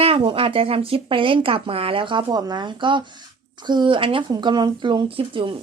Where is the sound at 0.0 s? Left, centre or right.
Right.